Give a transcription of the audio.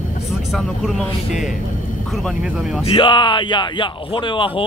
鈴木さんの車を見て車に目覚めました。いやいやいや、これは。